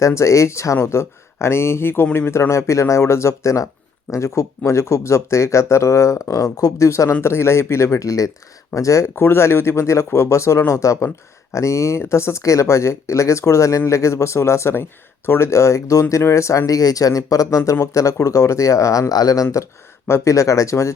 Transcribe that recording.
त्यांचं एज छान होतं. आणि ही कोंबडी मित्रांनो या पिल्लांना एवढं जपते ना, म्हणजे खूप म्हणजे खूप जपते का तर खूप दिवसानंतर हिला हे पिले भेटलेले आहेत. म्हणजे खूड झाली होती पण तिला बसवलं नव्हतं आपण. आणि तसंच केलं पाहिजे, लगेच खूड झाली आणि लगेच बसवलं असं नाही. थोडे एक 2-3 वेळेस अंडी घ्यायची आणि परत नंतर मग त्याला खुडकावरती आल्यानंतर मग पिलं काढायची. म्हणजे.